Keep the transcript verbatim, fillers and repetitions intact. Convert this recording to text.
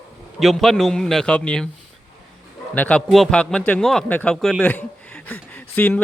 โยมพ่อหนุ่มนะครับนี่ นะครับกลัวผักมันจะงอกนะครับก็เลย ซีน